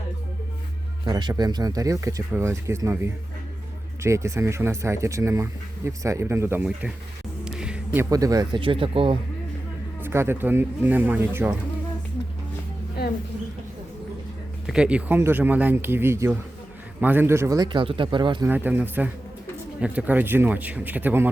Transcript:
Зараз ще подивимося на тарілки, чи появились якісь нові. Чи є ті самі, що на сайті, чи нема. І все, і будемо додому йти. Ні, подивилися, чогось такого сказати, то нема нічого. Таке і хом дуже маленький відділ. Магазин дуже великий, але тут переважно, знаєте, воно все, як то кажуть, жіноче. Чекайте, бо.